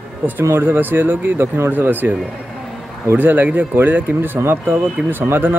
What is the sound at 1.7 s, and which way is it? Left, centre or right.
Speech, right.